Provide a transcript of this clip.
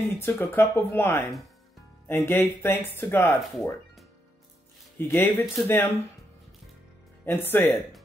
He took a cup of wine and gave thanks to God for it. He gave it to them and said,